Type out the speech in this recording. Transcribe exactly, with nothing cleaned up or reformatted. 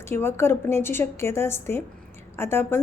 किंवा करपण्याची शक्यता असते. आता आपण.